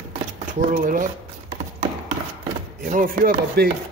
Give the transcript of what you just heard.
Twirl it up. You know, if you have a big